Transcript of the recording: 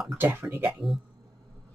I'm definitely getting.